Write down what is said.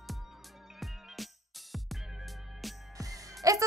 Esto